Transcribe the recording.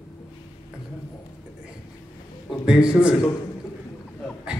ഉദ്ദേശിച്ചത്.